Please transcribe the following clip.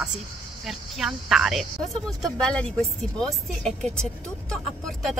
Per piantare. Cosa molto bella di questi posti è che c'è tutto a portata.